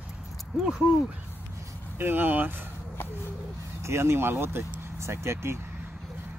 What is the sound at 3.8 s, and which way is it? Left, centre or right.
Speech, right.